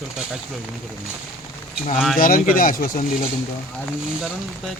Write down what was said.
करता, कांयच प्रोविजन करूंक ना. आमदारान कितें आश्वासन दिलां तुमकां? आमदारान ते.